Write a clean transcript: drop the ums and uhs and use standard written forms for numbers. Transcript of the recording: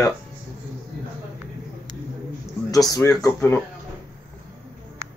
Yeah. Just wake up, you know.